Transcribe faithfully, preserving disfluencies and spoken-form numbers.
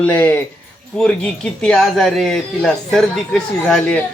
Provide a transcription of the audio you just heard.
लय पोरगी किती आजार आहे, तिला सर्दी कशी झाली.